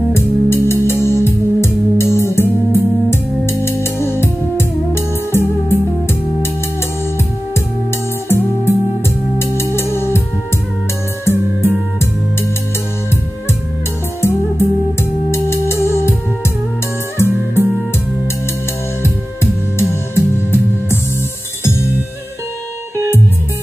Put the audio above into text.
(no speech)